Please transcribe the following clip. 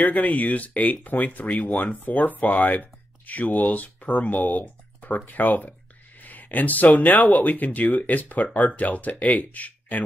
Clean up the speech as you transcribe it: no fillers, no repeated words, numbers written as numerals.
We're going to use 8.3145 joules per mole per Kelvin. And so now what we can do is put our delta H. And